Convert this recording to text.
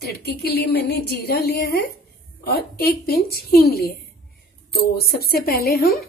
तड़के के लिए मैंने जीरा लिया है और एक पिंच हींग लिया है। तो सबसे पहले हम